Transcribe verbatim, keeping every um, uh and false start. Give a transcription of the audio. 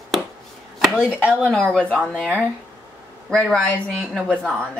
I believe Eleanor was on there. Red Rising, no, was not on there.